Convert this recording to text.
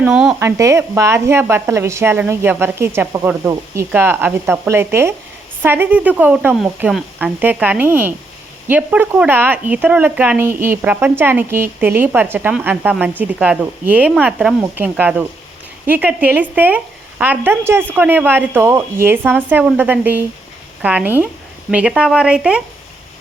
అంటే భార్యాభర్తల విషయాలను ఎవరికీ చెప్పకూడదు. ఇక అవి తప్పులైతే సరిదిద్దుకోవటం ముఖ్యం. అంతేకాని ఎప్పుడు కూడా ఇతరులకు కానీ ఈ ప్రపంచానికి తెలియపరచటం అంత మంచిది కాదు, ఏమాత్రం ముఖ్యం కాదు. ఇక తెలిస్తే అర్థం చేసుకునే వారితో ఏ సమస్య ఉండదండి. కానీ మిగతా వారైతే.